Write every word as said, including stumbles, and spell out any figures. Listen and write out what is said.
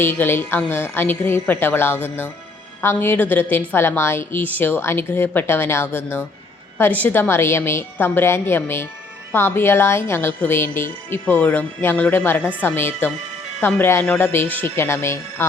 സ്ത്രീകളിൽ അങ്ങ് അനുഗ്രഹിക്കപ്പെട്ടവളാകുന്നു. അങ്ങയുടെ ഉദരത്തിൻ ഫലമായി ഈശോ അനുഗ്രഹിക്കപ്പെട്ടവനാകുന്നു. പരിശുദ്ധ മറിയമേ, തമ്പുരാന്റെ അമ്മേ, പാപികളായ ഞങ്ങൾക്ക് വേണ്ടി ഇപ്പോഴും ഞങ്ങളുടെ മരണസമയത്തും തമ്പുരാനോട് അപേക്ഷിക്കണമേ.